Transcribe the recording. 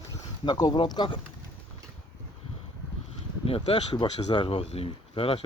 Na kołowrotkach? Nie, też chyba się zerwał z nimi. Teraz się